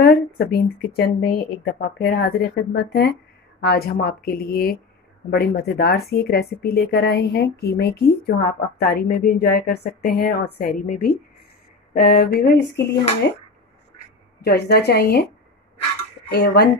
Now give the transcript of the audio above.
Sabeen kitchen में एक दफ़ा फिर हाजिर खिदमत है। आज हम आपके लिए बड़ी मज़ेदार सी एक रेसिपी लेकर आए हैं कीमे की, जो आप अफ्तारी में भी इंजॉय कर सकते हैं और सहरी में भी। व्यूअर, इसके लिए हमें जो अज्जा चाहिए, 1।